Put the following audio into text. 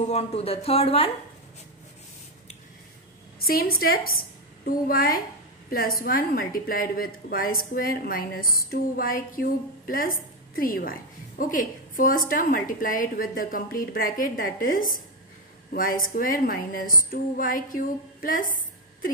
Move on to the third one. Same steps, 2y plus 1 multiplied with y square minus 2y cube plus 3y. Okay, first term multiply it with the complete bracket, that is y square minus 2y cube plus 3.